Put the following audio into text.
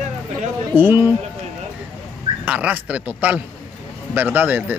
Un arrastre total, ¿verdad?